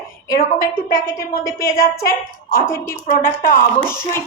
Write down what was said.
এরকম একটি প্যাকেটের মধ্যে পেয়ে যাচ্ছেন। অথেন্টিক প্রোডাক্টটা অবশ্যই।